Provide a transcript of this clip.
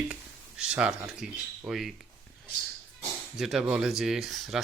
সার আর কি, ওই যেটা বলে যে।